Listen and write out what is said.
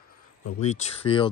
The leach field.